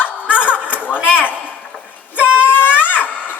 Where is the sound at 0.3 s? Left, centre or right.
Right.